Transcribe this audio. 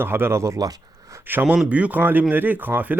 Haber alırlar. Şam'ın büyük alimleri kafile.